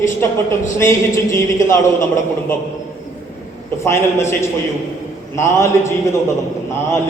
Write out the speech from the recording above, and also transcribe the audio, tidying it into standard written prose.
ഇഷ്ടപ്പെട്ടും സ്നേഹിച്ചും ജീവിക്കുന്നതാണോ നമ്മുടെ കുടുംബം? The final message for you. നാല് ജീവിതമുണ്ട് നമുക്ക്, നാല്.